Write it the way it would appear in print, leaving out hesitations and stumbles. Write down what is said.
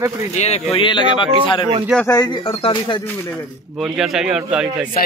ये देखो, ये लगे बाकी सारे। 52 साइज, 48 साइज भी मिलेगा जी। 52 size, 48 size.